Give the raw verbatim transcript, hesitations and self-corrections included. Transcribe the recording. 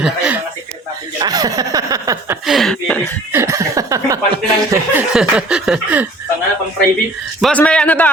Saka yung mga secret natin dyan. Pante lang. Pang, ano, pang private. Boss, may ano to?